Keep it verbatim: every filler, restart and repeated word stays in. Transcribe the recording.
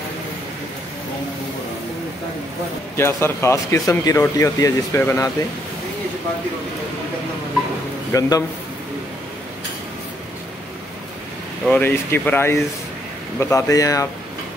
क्या सर ख़ास किस्म की रोटी होती है जिस पे बनाते हैं? गंदम। और इसकी प्राइस बताते हैं आप?